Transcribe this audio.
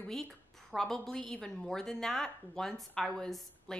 Week, probably even more than that once I was laid